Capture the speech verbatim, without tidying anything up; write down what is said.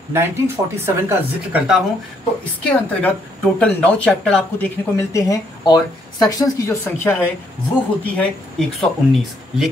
उन्नीस सौ सैंतालीस का जिक्र करता हूं तो इसके अंतर्गत टोटल नौ चैप्टर आपको देखने को मिलते हैं और सेक्शंस की जो संख्या है वो होती है एक सौ उन्नीस।